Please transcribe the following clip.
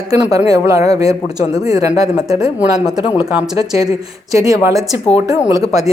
டக்குன்னு பாருங்கள் எவ்வளோ அழகாக வேர் பிடிச்சி வந்தது. இது ரெண்டாவது மெத்தடு. மூணாவது மெத்தடு உங்களுக்கு காமிச்சிட்டு செடியை வளைச்சி போட்டு உங்களுக்கு பதியம்.